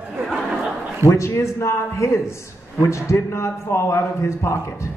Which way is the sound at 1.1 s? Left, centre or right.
Left.